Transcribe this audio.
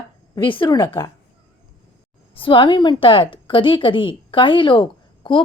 विसरू नका. स्वामी म्हणतात, कधी कधी काही लोक खूप.